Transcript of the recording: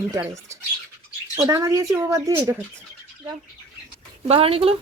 Interest. ও দানা দিয়েছি, ও বাদ দিয়ে এটা খাচ্ছে। যাও বাহার নিকলো।